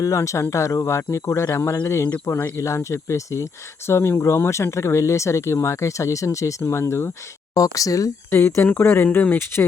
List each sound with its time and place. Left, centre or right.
0.0 s speech: left
2.2 s speech: left
2.6 s speech: left
7.5 s speech: left
8.3 s speech: left